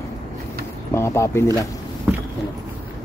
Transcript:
Mga papi nila. Ayan.